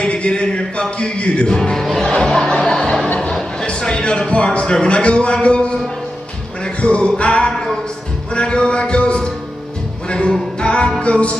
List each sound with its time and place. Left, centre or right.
0.0 s music: left
2.6 s chuckle: centre
3.6 s a man's voice: left
6.6 s music: left
7.2 s a sound: left
10.0 s music: left